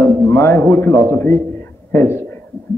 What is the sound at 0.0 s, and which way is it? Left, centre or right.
A man's voice, left.